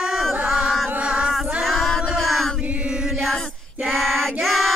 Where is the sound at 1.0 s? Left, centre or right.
Centre.